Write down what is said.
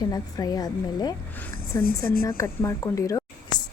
ಚೆನ್ನಾಗಿ ಫ್ರೈ ಆದಮೇಲೆ ಸಣ್ಣ ಸಣ್ಣ ಕಟ್ ಮಾಡ್ಕೊಂಡಿರೋ.